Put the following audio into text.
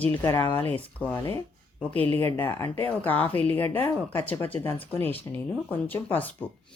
జీలకర్ర ఆవాలు వేసుకోవాలి. ఒక ఎల్లిగడ్డ అంటే ఒక హాఫ్ ఎల్లిగడ్డ కచ్చపచ్చ దంచుకొని వేసిన నేను. కొంచెం పసుపు.